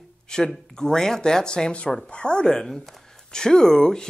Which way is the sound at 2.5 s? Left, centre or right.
Centre.